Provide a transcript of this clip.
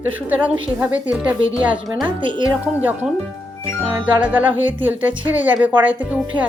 তো সুতরাং সেভাবে তেলটা বেরিয়ে আসবে না। তো এরকম যখন দলা দলা হয়ে তেলটা ছেড়ে যাবে, কড়াই থেকে উঠে।